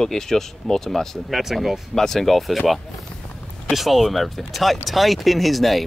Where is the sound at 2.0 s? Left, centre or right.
Centre.